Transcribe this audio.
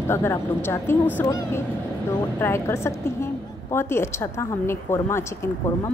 तो अगर आप लोग जाते हैं उस रोड पे तो ट्राई कर सकते हैं, बहुत ही अच्छा था। हमने कोरमा, चिकन कोरमा।